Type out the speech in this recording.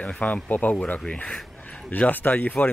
Mi fa un po' paura qui. Già stargli fuori.